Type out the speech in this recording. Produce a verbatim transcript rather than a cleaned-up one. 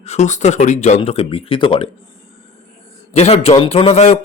সুস্থ শরীর যন্ত্রকে বিকৃত করে, যেসব যন্ত্রণাদায়ক।